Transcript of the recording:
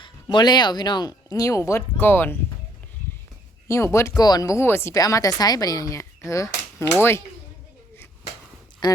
บ่แล้วพี่น้อง งิ้วเบิดก่อน งิ้วเบิดก่อน บ่ฮู้ว่าสิไปเอามาแต่ไสบัดนี้นะเนี่ย โอ้ย อัน